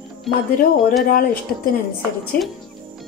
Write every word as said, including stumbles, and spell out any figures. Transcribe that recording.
മധുരം ഓരോരാളെ ഇഷ്ടത്തിനനുസരിച്ച്.